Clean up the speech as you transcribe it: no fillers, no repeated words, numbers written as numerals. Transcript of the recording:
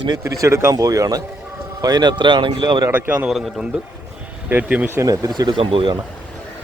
ഇനി തിരിച്ചെടുക്കാൻ പോവുകയാണ്. ഫൈൻ എത്രയാണെങ്കിലും അവരടയ്ക്കാമെന്ന് പറഞ്ഞിട്ടുണ്ട്. ATM മെഷീനെ തിരിച്ചെടുക്കാൻ പോവുകയാണ്.